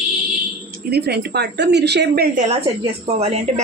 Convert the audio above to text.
ఇది front part. మీరు shape belt ఎలా సెట్ చేసుకోవాలి అంటే